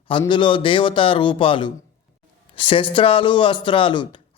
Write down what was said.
అందులో దేవతా రూపాలు, శస్త్రాలు, అస్త్రాలు.